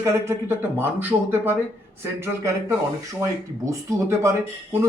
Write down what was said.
Character কিন্তু একটা মানুষও হতে পারে, সেন্ট্রাল ক্যারেক্টার অনেক সময় একটি বস্তু হতে পারে, কোনো।